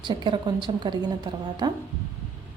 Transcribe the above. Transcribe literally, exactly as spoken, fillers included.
చక్కెర కొంచెం కరిగిన తర్వాత.